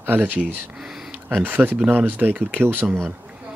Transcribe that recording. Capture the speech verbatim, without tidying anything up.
allergies, and thirty bananas a day could kill someone.